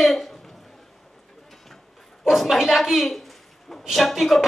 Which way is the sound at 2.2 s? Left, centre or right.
Centre.